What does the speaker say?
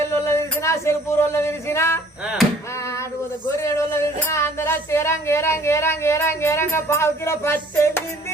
వాళ్ళ పిలిచినా, సెల్పూరు వాళ్ళ పిలిచినా, అటు గొర్రె వాళ్ళ పిలిచినా, అందరూ తేరంగ ఏరంగ ఏరంగ ఏరంగ ఏరంగ పావు కిలో పత్తి ఎండింది.